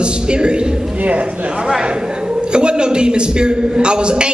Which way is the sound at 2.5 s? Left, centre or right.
Right.